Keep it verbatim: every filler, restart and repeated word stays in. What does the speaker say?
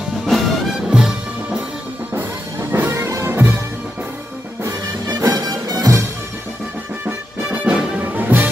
(no speech)